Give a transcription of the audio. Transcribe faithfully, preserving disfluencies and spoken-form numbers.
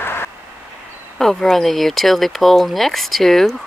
Over on the utility pole next to